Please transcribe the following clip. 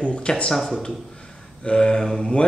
Pour 400 photos. Moi,